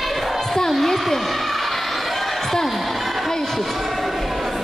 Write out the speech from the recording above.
Stan este? Stan, hai ieșiți.